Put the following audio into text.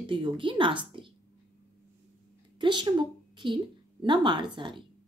योगी नास्ति। कृष्णमुखीन न मार्जारी।